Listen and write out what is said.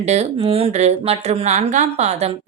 3 மற்றும் 4ஆம் பாதம்.